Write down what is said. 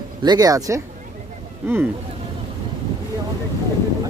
লেগে আছে।